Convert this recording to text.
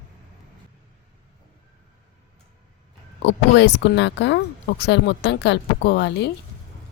ఉప్పు వేసుకున్నాక ఒకసారి మొత్తం కలుపుకోవాలి.